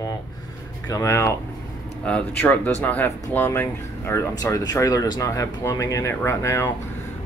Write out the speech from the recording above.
Won't come out. The truck does not have plumbing, or I'm sorry, the trailer does not have plumbing in it right now.